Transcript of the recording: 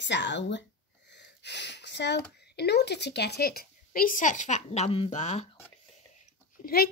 So, in order to get it, research that number.